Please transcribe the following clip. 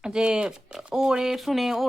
जे ओर এ শুনে।